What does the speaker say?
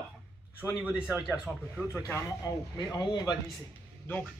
Soit au niveau des cervicales, soit un peu plus haut, soit carrément en haut. Mais en haut, on va glisser. Donc,